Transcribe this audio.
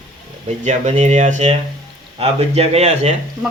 ભજીયા બની રહ્યા છે. આ ભજીયા કયા છે?